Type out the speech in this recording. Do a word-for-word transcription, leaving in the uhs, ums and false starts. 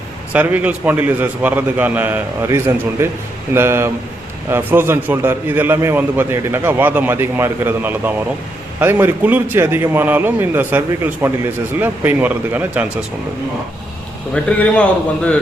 Cervical ஸ்பாண்டிலிசஸ் வர்றதுக்கான reasons உண்டு. இந்த ஃப்ரோசன் ஷோல்டர் இது எல்லாமே வந்து பார்த்தீங்க அப்படின்னாக்கா வாதம் அதிகமாக இருக்கிறதுனால தான் வரும். அதே மாதிரி குளிர்ச்சி அதிகமானாலும் இந்த சர்விக்கல் ஸ்பாண்டிலிசஸில் பெயின் வர்றதுக்கான சான்சஸ் உண்டு. ஸோ வெற்றிகரமாக அவருக்கு வந்து.